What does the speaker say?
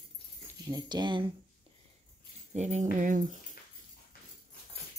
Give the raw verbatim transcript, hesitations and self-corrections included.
And a den, living room.